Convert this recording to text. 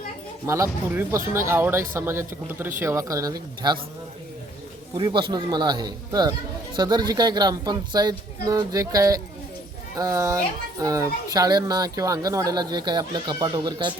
मला पूर्वीपासून एक आवड आहे, समाजाची कुठंतरी सेवा करण्याचा एक ध्यास पूर्वीपासूनच मला आहे. तर सदर जी काय ग्रामपंचायतनं जे काय शाळांना किंवा अंगणवाडीला जे काय आपल्या कपाट वगैरे काय.